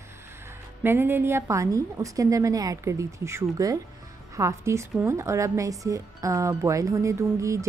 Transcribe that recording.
मैंने ले लिया पानी, उसके अंदर मैंने ऐड कर दी थी शुगर ½ टी स्पून और अब मैं इसे बॉयल होने दूंगी।